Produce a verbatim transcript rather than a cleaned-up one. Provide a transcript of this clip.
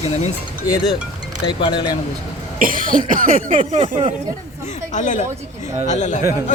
Means ഏത് type ആളുകളെയാണ് ഉദ്ദേശിക്കുന്നത്? അല്ലല്ല, അല്ലല്ല.